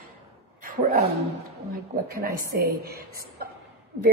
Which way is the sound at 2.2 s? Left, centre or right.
Right.